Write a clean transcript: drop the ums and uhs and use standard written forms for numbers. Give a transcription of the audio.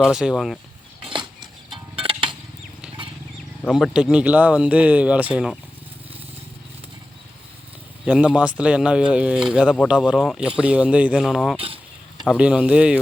வேலை செய்வாங்க. ரொம்ப டெக்னிக்கலாக வந்து வேலை செய்யணும். எந்த மாதத்துல என்ன விதை போட்டால் வரும், எப்படி வந்து இது பண்ணணும் அப்படின்னு வந்து.